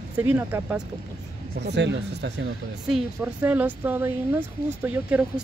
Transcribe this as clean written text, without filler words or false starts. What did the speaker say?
Se vino acá a Pasco, pues. Por celos está haciendo todo esto. Sí, por celos todo, y no es justo, yo quiero justicia.